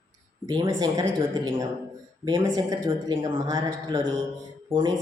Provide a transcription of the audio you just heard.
భీమశంకర జ్యోతిర్లింగం. భీమశంకర జ్యోతిర్లింగం మహారాష్ట్రలోని పూణే.